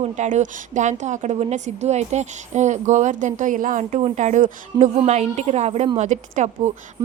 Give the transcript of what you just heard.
ఉంటాడు. దాంతో అక్కడ ఉన్న సిద్ధు అయితే గోవర్ధన్తో ఇలా అంటూ ఉంటాడు, నువ్వు మా ఇంటికి రావడం మొదటి తప్పు.